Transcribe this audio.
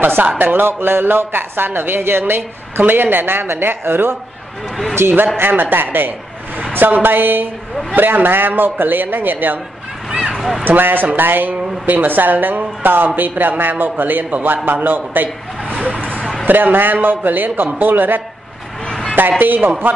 បសក់ទាំងលោកលើលោកសន្និវាសយើងនេះ គ្មានអ្នកណាម្នាក់រស់ជីវិតអមតៈទេ សំបីព្រះមហាមោគលានណាញាតិញោម។ អាត្មាសំដែងពីម្សិលហ្នឹងតអំពីព្រះមហាមោគលាន ប្រវត្តិរបស់លោកបន្តិច។ ព្រះមហាមោគលានកំពូលរិទ្ធ តែទីបំផុត។